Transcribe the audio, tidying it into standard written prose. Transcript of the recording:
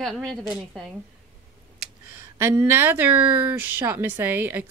Gotten rid of anything. Another Shop Miss A, a